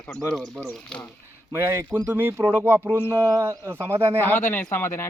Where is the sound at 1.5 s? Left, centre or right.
Right.